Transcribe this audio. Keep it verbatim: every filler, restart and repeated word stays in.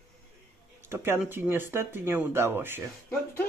To pianki niestety nie udało się. No to.